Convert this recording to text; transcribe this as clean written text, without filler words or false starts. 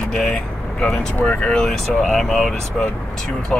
Day. Got into work early, so I'm out. It's about 2 o'clock.